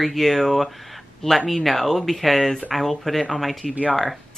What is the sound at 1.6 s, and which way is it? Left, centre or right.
Speech, centre.